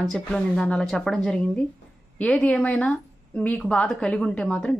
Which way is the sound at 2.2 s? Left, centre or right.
Centre.